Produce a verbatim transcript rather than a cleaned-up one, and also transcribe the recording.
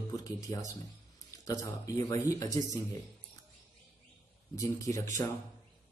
जोधपुर के इतिहास में। तथा ये वही अजीत सिंह है जिनकी रक्षा।